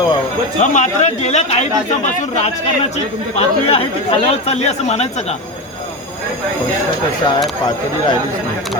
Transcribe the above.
मात्र गेल्या काही दिवसांपासून राजकारणाची पातळी आहे ती खालावत चालली असं म्हणायचं का? प्रश्न कसा आहे, पातळी राहिलीच नाही.